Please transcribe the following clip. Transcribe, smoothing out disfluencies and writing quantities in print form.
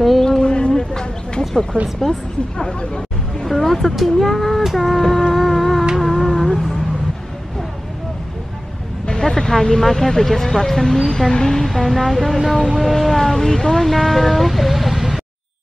That's for Christmas. Lots of piñatas. That's a tiny market. We just grab some meat and leave, and I don't know where are we going now.